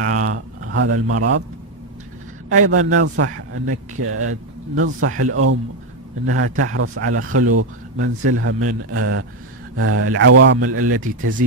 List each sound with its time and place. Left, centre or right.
0.0 s speech: right
2.5 s speech: right